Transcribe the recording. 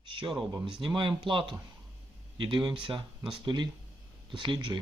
Що робимо? Знімаємо плату і дивимося на столі, досліджуємо.